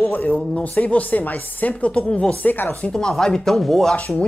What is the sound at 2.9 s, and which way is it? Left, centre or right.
Speech, centre.